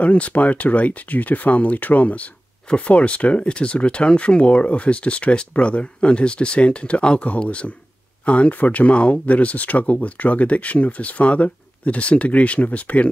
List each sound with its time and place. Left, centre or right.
0.0 s speech: left